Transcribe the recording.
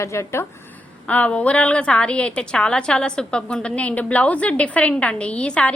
Georgette. ఓవరాల్గా శారీ అయితే చాలా చాలా సూపర్గా ఉంటుంది. And blouse different అండి ఈ శారీ.